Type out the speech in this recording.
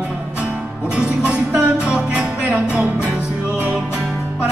Por tus hijos y tantos que esperan comprensión.